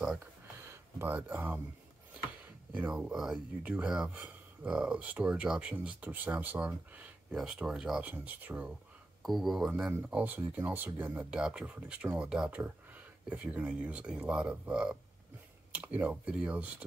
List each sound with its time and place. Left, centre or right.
0.2 s a sound: right
1.1 s speech: right
3.6 s speech: centre
8.0 s speech: right
9.2 s speech: centre; by 11.1 s right
11.1 s speech: centre